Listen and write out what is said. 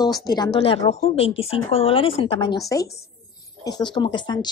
Tirándole a rojo, $25 en tamaño 6. Estos como que están